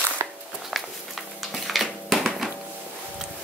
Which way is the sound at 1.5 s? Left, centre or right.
Centre.